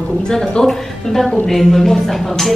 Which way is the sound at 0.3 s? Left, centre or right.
Centre.